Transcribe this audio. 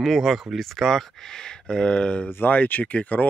Смугах, в лісках, зайчики, кролики.